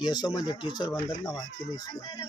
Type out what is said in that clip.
ಎಷ್ಟೋ ಮಂದಿ ಟೀಚರ್ ಬಂದ್ರೆ ನಾವು ಹಾಕಿಲ್ಲ ಈ ಸ್ಕೂಲ್.